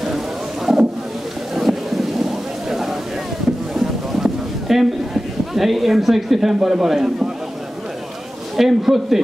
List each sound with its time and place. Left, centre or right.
1.5 s boat: centre
3.7 s a sound: centre
8.5 s a man's voice: centre